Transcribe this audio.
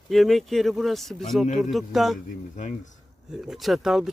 Yemek yeri burası. Biz Hani nerede bizim oturduk da yediğimiz hangisi? Çatal.